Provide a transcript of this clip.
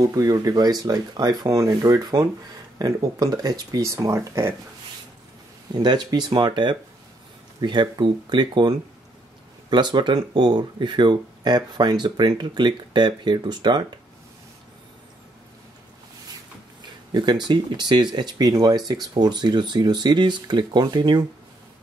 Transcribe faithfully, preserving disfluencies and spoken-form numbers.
Go to your device like iPhone, Android phone, and open the H P Smart app. In the H P Smart app, we have to click on plus button, or if your app finds a printer, click tap here to start. You can see it says H P Envy six four zero zero series. Click continue.